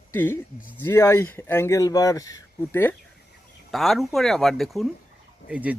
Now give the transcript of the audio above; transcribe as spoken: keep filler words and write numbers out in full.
একটি GI angle বার পুঁতে তার উপরে আবার দেখুন এই যে।